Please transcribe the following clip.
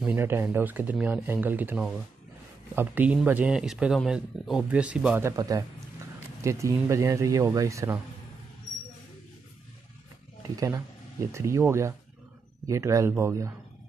Minute hand है उसके दरमियान एंगल कितना होगा। अब 3 बजे हैं, इस पर तो हमें ऑब्वियस सी बात है पता है कि 3 बजे हैं तो ये होगा इस तरह, ठीक है ना। ये 3 हो गया, ये 12 हो गया।